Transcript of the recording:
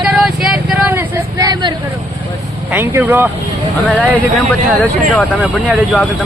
કરો, શેર કરો અને સબસ્ક્રાઇબર કરો. Thank you bro. અમે જઈએ છીએ ગણપતિના દર્શન કરવા, તમે બન્યા રહેજો આગળ.